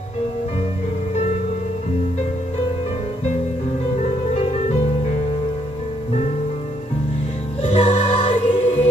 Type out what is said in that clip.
Lagi.